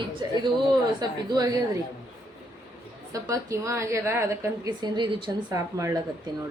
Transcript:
ಇದು ಸ್ವಲ್ಪ ಇದು ಆಗ್ಯದ್ರಿ, ಸ್ವಲ್ಪ ಕಿವ ಆಗ್ಯದ. ಅದಕ್ಕಂತ ಕಿಸಿನ್ರಿ ಇದು ಚಂದ ಸಾಫ್ ಮಾಡ್ಲಕತ್ತೀನಿ ನೋಡ್ರಿ.